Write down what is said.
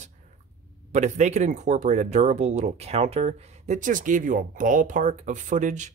But if they could incorporate a durable little counter that just gave you a ballpark of footage.